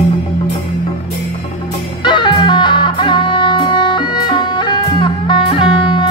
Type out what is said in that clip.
(no speech)